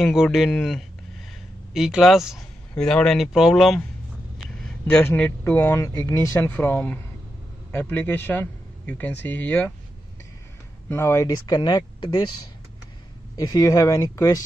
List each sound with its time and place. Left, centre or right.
0.0 s a man's voice: centre
10.9 s a man's voice: centre
13.4 s a man's voice: centre